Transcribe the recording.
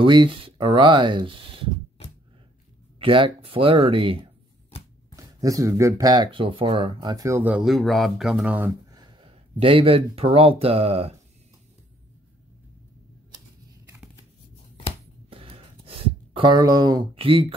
Luis Arraez. Jack Flaherty. This is a good pack so far. I feel the Lou Rob coming on. David Peralta. Carlo G.